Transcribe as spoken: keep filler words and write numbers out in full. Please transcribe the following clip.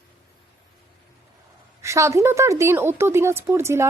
স্বাধীনতার দিন উত্তর দিনাজপুর জেলার।